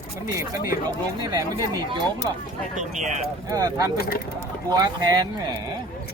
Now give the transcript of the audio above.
มันหนีบก็หนีบลงนี่แหละไม่ได้หนีบโยมหรอก ตัวเมีย เออท่านไปกลัวแทนแหม